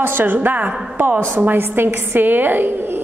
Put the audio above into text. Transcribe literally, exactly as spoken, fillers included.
Posso te ajudar? Posso, mas tem que ser.